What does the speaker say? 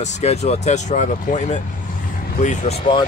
Schedule a test drive appointment, please respond.